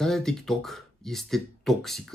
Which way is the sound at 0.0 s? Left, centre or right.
Centre.